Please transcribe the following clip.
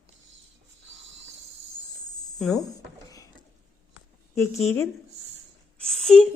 Ну, який він? Сі.